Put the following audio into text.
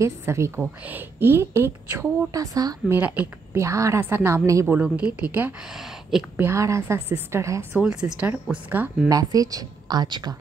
सभी को। ये एक छोटा सा मेरा एक प्यारा सा नाम नहीं बोलूँगी, ठीक है, एक प्यारा सा सिस्टर है, सोल सिस्टर, उसका मैसेज आज का।